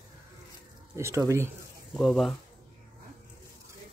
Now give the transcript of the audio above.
Strawberry, guava.